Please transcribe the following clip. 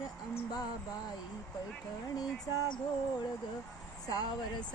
अंबाबाई पैठणीचा घोळ ग, सावर.